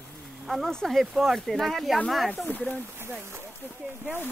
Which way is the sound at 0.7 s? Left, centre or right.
Centre.